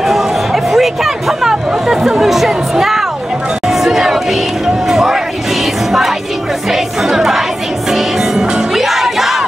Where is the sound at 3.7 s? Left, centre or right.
Centre.